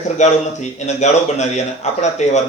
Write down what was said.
ગાળો નથી, એને ગાળો બનાવી અને આપણા તહેવાર.